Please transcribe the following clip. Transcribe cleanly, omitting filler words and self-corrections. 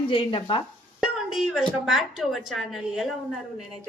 చేయండి అబ్బా. హలో అండి, welcome back to our channel. ఎలా ఉన్నారు? నేనైతే